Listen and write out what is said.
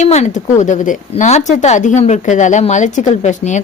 செரிமானத்துக்கு உதவுது. நார்ச்சத்து அதிகம் இருக்கிறதால மலச்சிக்கல் பிரச்சனையை